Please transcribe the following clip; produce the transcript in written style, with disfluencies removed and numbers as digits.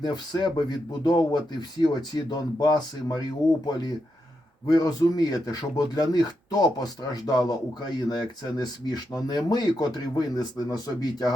Не в себе відбудовувати всі оці Донбаси, Маріуполі. Ви розумієте, що бо для них то постраждала Україна, як це не смішно, не ми, котрі винесли на собі тягар.